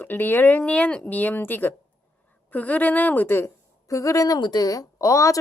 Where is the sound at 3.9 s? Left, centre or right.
Left.